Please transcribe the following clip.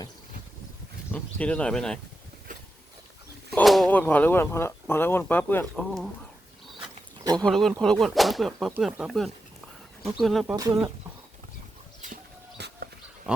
พี่นิดหน่อยไปไหน โอ้ยพอแล้วอ้วนพอแล้วพอแล้วอ้วนป้าเพื่อนโอ้ โอ้พอแล้วอ้วนพอแล้วอ้วนป้าเพื่อนป้าเพื่อนป้าเพื่อน ป้าเพื่อนแล้วป้าเพื่อนแล้ว